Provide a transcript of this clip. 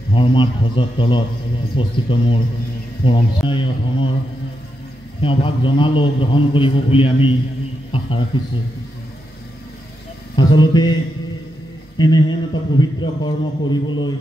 ধৰ্মাধ্বজৰ তলত উপস্থিত মোৰ পৰম অধমৰ সেৱাভাগ জনালেও গ্ৰহণ কৰিব বুলি আমি আশা ৰাখিছোঁ। আচলতে এনেহেন এটা পবিত্ৰ কৰ্ম কৰিবলৈ।